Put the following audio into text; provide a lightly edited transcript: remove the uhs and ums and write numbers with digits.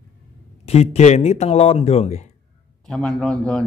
Dideni teng Londo nggih. Zaman Londo.